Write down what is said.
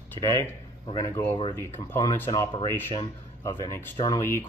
Today, we're going to go over the components and operation of an externally